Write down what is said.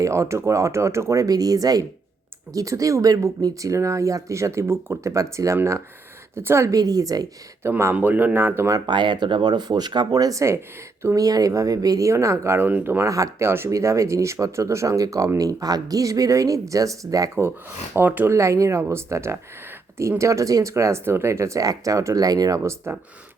Auto করে বেরিয়ে যাই। কিছুতেই উবের বুক নিচ্ছিল না, যাত্রী সাথী বুক করতে পারছিলাম না। তো চল বেরিয়ে যাই। তো মাম বললো, না তোমার পায়ে এতটা বড় ফোসকা পড়েছে, তুমি আর এভাবে বেরিও না, কারণ তোমার হাঁটতে অসুবিধা হবে, জিনিসপত্র তো সঙ্গে কম নেই। ভাগ্যিস বেরোয়নি। জাস্ট দেখো অটোর লাইনের অবস্থাটা, তিনটে অটো চেঞ্জ করে আসতে হতো, এটা হচ্ছে একটা অটোর লাইনের অবস্থা।